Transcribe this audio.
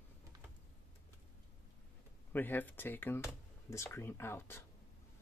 We have taken the screen out.